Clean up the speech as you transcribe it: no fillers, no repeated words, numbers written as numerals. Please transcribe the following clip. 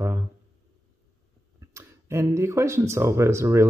And the equation solver is a really